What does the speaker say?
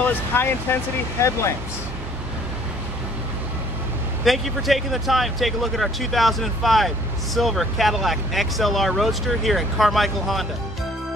As high-intensity headlamps. Thank you for taking the time to take a look at our 2005 silver Cadillac XLR Roadster here at Carmichael Honda.